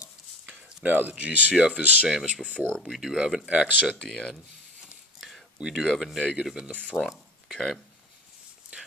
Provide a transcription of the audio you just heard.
Now the GCF is the same as before. We do have an x at the end. We do have a negative in the front, okay?